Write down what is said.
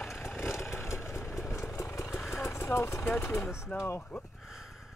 That's so sketchy in the snow. Whoop.